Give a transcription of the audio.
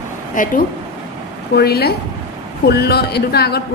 এইটো কৰিলে 16, এই দুটা আগত।